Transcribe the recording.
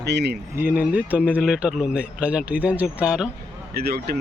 ఈనింది. ఈనింది, 9 లీటర్లు ఉంది ప్రజెంట్. ఇదేం చెప్తున్నారు? ఇది ఒకటి.